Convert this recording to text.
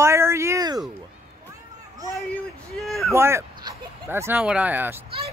Why are you? Why are you a Jew? Why? That's not what I asked.